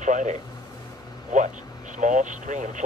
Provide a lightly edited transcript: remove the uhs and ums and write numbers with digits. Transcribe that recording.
Friday. What? Small stream.